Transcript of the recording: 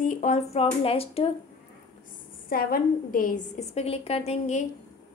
See all from last 7 days, इस पर click कर देंगे।